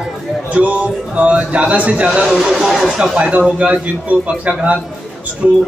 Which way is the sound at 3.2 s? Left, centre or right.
Centre.